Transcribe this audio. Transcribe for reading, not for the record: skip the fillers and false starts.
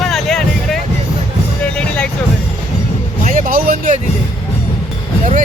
पण आले आणि इकडे LED lights वगैरे. माझे भाऊ बंधू आहे तिथे सर्व.